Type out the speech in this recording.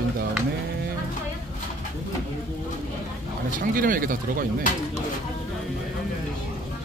다음에 안에 참기름이 이렇게 다 들어가 있네.